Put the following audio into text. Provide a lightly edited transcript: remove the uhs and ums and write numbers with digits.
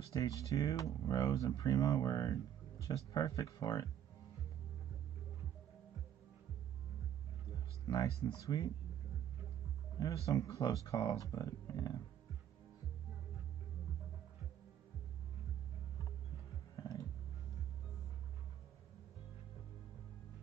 Stage 2, Rose and Prima were just perfect for it. It was nice and sweet. There was some close calls, but yeah. All right.